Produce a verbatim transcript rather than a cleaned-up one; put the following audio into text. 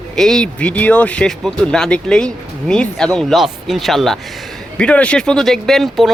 এই ভিডিও শেষ পর্যন্ত না দেখলেই মিস এবং লস ইনশাল্লাহ। ভিডিওটা শেষ পর্যন্ত দেখবেন। পনেরো।